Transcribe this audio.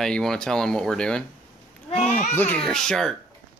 Hey, you want to tell them what we're doing? Look at your shirt.